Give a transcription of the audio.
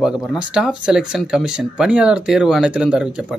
பார்க்க போறோம்னா, staff selection commission பணியாளர் தேர்வு ஆணையத்திலிருந்து அறிவிக்கப்பட்ட.